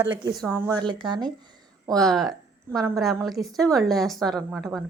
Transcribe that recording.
వాళ్ళకి సోమవార్లకి కానీ మనం బ్రాహ్మణులకి ఇస్తే వాళ్ళు వేస్తారనమాట మన.